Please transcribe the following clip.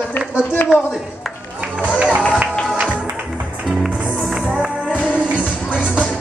Être débordé.